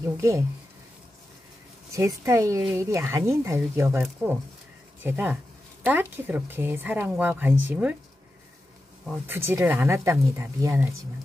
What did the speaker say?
요게 제 스타일이 아닌 다육이여갖고 제가 딱히 그렇게 사랑과 관심을 두지를 않았답니다. 미안하지만.